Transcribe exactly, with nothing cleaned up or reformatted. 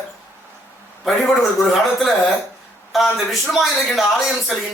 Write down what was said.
வழிபடுவது. ஒரு காலத்துல அந்த விஷ்ணுமாயில் இருக்கின்ற ஆலயம் செல்கின்ற.